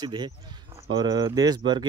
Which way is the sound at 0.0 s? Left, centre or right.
Centre.